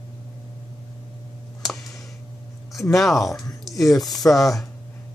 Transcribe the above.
Now, if